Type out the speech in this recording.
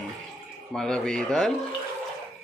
മഴ പെയ്താൽ.